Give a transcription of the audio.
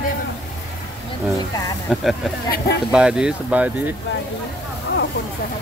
ສະບາຍດີ ສະບາຍດີ.